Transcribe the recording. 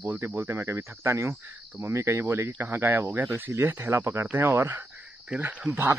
बोलते बोलते मैं कभी थकता नहीं हूँ, तो मम्मी कहीं बोलेगी कहाँ गायब हो गया, तो इसीलिए थैला पकड़ते हैं और फिर भाग।